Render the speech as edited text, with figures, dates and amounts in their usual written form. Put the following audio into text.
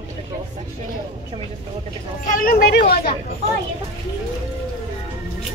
The girls section. Can we just go look at the girls section? Kevin, baby water. Oh, yeah.